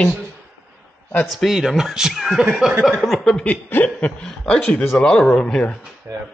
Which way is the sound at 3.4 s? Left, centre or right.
Left.